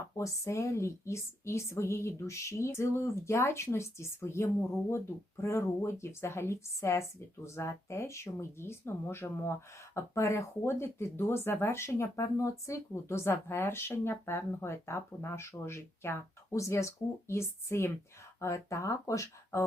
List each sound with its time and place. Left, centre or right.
0.2 s speech: left